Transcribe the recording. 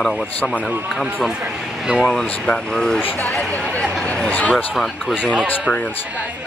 With someone who comes from New Orleans, Baton Rouge, has restaurant cuisine experience.